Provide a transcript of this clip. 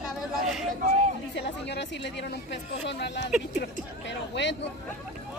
Dice la señora, sí le dieron un pescozón al árbitro, pero bueno.